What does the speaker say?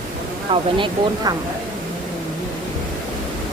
เข้าไปในโกนถ้ำ